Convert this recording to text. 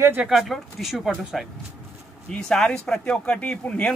ఇదే జకాట్లో టిష్యూ పట్టు స్టైల్. ఈ శారీస్ ప్రతి ఒక్కటి ఇప్పుడు నేను.